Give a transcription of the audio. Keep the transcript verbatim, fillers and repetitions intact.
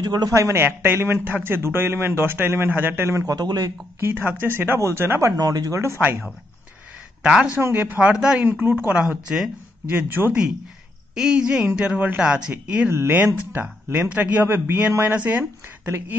Equal to phi মানে একটা element থাকছে, দুটো এলিমেন্ট, দশটা এলিমেন্ট, হাজারটা এলিমেন্ট, কতগুলো কি থাকছে সেটা বলছে না, but not equal to phi হবে। তার সঙ্গে ফার্দার ইনক্লুড করা হচ্ছে যে যদি এই যে ইন্টারভালটা আছে, এর লেন্থটা লেন্থটা কি হবে? BN minus N. তাহলে।